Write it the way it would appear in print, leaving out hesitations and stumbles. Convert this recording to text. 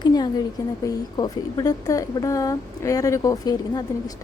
ഞാൻ കഴിക്കുന്ന ഇപ്പോൾ ഈ കോഫി, ഇവിടെ വേറൊരു കോഫി ആയിരിക്കുന്നു, അതെനിക്കിഷ്ടം.